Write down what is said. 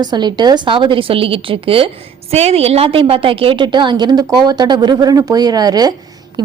சொல்லிட்டு சாவித்திரி சொல்லிக்கிட்டு இருக்கு. சேது எல்லாத்தையும் பார்த்தா கேட்டுட்டு அங்கிருந்து கோவத்தோட விறுவிறுன்னு போயிடுறாரு.